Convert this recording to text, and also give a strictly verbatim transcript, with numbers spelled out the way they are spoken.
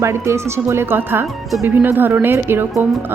বাড়িতে এসেছে বলে কথা, তো বিভিন্ন ধরনের এরকম।